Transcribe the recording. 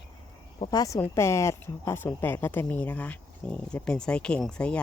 พบพระ08พบพระ08ก็จะมีนะคะ นี่จะเป็นไซส์เข่งไซส์ใหญ่